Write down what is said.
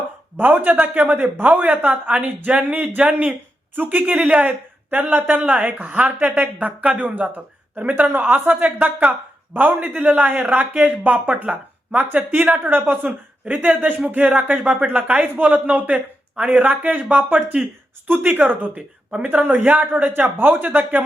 भाऊच्या धक्क्यामध्ये भाऊ येतात आणि ज्यांनी ज्यांनी चुकी केलेली आहेत त्यांना त्यांना एक हार्ट अटॅक धक्का देऊन जातात. तर मित्रांनो, असाच एक धक्का भाऊंनी दिलेला आहे राकेश बापटला. मागच्या 3 आठवड्यापासून रितेश देशमुख हे राकेश बापटला काहीच बोलत नव्हते आणि राकेश बापटची स्तुती करत होते. पण मित्रांनो, ह्या आठवड्याच्या भाऊच्या धक्क्यामध्ये.